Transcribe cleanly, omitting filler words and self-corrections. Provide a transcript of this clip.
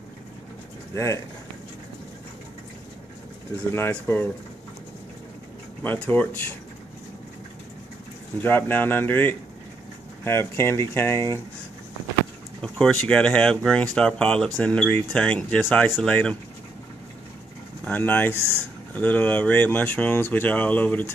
That is a nice coral. My torch. Drop down under it. Have candy canes. Of course, you got to have green star polyps in the reef tank. Just isolate them. My nice little red mushrooms, which are all over the